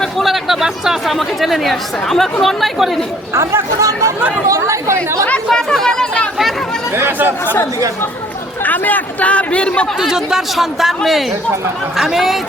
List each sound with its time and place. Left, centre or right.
0.0 s speech: centre
3.3 s speech: right
5.5 s chatter: centre
6.9 s speech: right
7.4 s a man's voice: left
10.0 s speech: centre